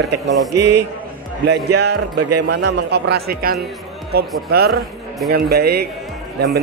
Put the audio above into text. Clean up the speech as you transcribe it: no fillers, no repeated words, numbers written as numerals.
Teknologi, belajar bagaimana mengoperasikan komputer dengan baik dan benar.